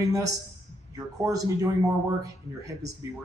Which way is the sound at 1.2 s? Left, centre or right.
Centre.